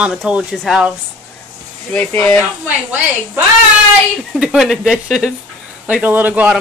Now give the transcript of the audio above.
Anatolich's house. She's right there. My leg. Bye! Doing the dishes. Like the little Guatemala.